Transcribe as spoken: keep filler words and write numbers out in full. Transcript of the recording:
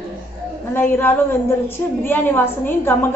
நல்லா இறாலும் வெந்துருச்சு. பிரியாணி வாசனையும் கம.